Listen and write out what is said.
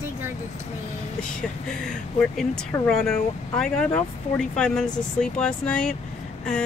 To go to sleep. We're in Toronto. I got about 45 minutes of sleep last night.